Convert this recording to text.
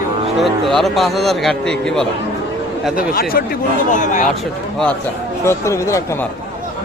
70, আরো 5,000 ঘাটতি, কি বলো, এত বেশি? 68 পর্যন্ত বলে ভাই। 68, ও আচ্ছা, 70-এর ভিতরে একটা মাপ।